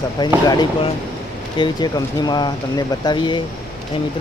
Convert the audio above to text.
સફાઈની ગાડી પણ કેવી છે કંપનીમાં તમને બતાવીએ. એ મિત્રો.